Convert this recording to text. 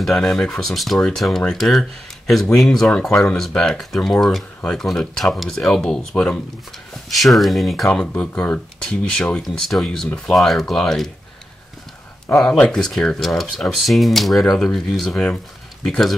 Dynamic for some storytelling right there. His wings aren't quite on his back. They're more like on the top of his elbows, but I'm sure in any comic book or TV show he can still use them to fly or glide. I like this character. I've seen, read other reviews of him because of